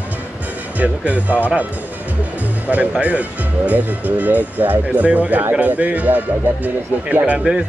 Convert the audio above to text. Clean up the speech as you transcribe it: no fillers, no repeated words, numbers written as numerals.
Y eso que está barato. 48. Por eso tú le echas tiempo, el grande, ya tiene 7 años. El grande.